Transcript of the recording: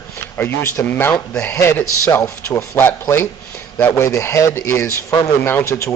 are used to mount the head itself to a flat plate. That way the head is firmly mounted to